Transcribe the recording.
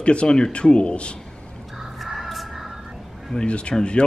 Gets on your tools. And then he just turns yellow.